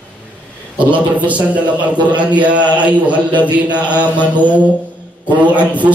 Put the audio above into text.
Allah berpesan dalam Al-Quran, ya ayyuhalladzina amanu qu.